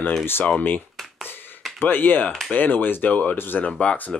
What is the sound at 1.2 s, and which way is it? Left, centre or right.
Finger snapping, left.